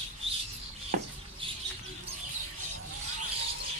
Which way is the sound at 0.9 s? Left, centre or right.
Right.